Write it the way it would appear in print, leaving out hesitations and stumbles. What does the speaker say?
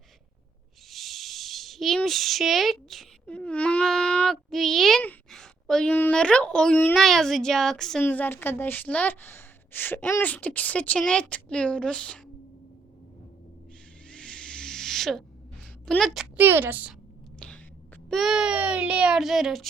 Şimşek McQueen oyunları oyuna yazacaksınız arkadaşlar. Şu en üstteki seçeneğe tıklıyoruz. Şu. Buna tıklıyoruz. Böyle yerler.